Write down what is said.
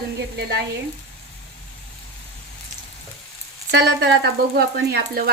घेतलेलं आहे. चला तर आता बघू आपण हे आपलं.